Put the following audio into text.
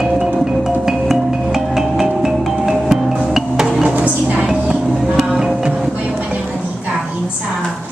Tinanong ko si Danny, ano ba yung kanyang adhikain sa